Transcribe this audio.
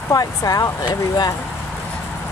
Bikes out and everywhere.